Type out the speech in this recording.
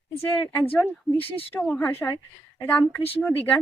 যে একজন বিশিষ্ট মহাশয় রামকৃষ্ণ দিগার।